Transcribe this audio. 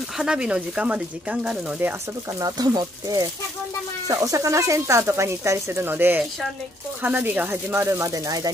花火の時間まで時間があるので遊ぶかなと思って、さあ、お魚センターとかに行ったりするので、花火が始まるまでの間。